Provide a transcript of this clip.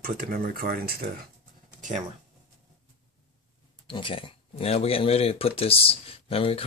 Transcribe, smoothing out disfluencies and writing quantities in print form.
Put the memory card into the camera. Okay, now we're getting ready to put this memory card.